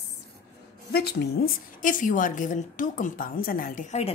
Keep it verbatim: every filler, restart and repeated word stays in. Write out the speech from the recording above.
Which means if you are given two compounds, an aldehyde.